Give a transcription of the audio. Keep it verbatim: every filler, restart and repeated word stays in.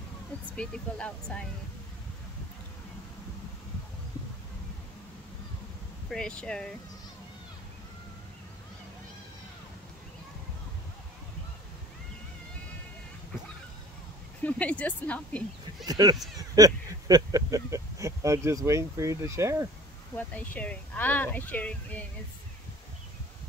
It's beautiful outside. Fresh air. I just laughing. I'm just waiting for you to share. What I sharing? Ah, I sharing is.